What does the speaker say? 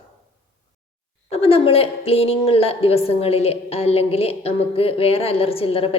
അപ്പോൾ നമ്മൾ ക്ലീനിങ്ങുള്ള ദിവസങ്ങളിൽ അല്ലെങ്കിൽ നമുക്ക് വേറെ അല്ലറ ചില്ലറ.